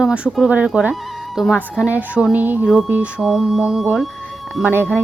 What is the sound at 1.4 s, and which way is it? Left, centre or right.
Speech, centre.